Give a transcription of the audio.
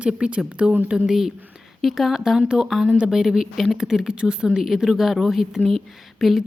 చెప్పి చెబుతూ ఉంటుంది. ఇక దాంతో ఆనంద భైరవి వెనక్కి తిరిగి చూస్తుంది. ఎదురుగా రోహిత్ని పెళ్లి.